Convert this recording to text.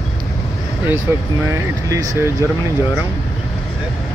इस वक्त मैं इटली से जर्मनी जा रहा हूँ।